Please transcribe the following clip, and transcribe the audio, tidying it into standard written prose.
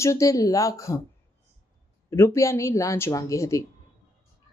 75 લાખ રૂપિયાની લાંચ માંગી હતી.